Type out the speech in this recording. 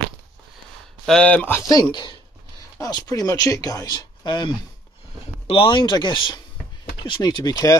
I think that's pretty much it, guys. Blinds, I guess, just need to be careful.